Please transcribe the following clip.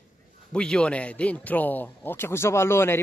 Buglione dentro, occhio a questo pallone.